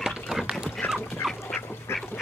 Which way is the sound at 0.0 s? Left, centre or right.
Centre.